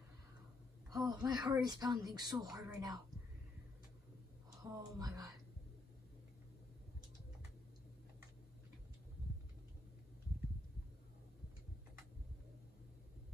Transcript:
Oh, my heart is pounding so hard right now. Oh my god.